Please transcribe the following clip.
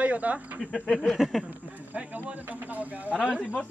Ay, kamo na tamo na ko. Aron si boss.